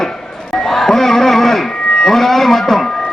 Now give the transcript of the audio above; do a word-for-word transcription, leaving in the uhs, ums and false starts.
ஒரு ஆள், ஒரு ஆள், ஒரு ஆள், ஒரு ஆள் மட்டும்.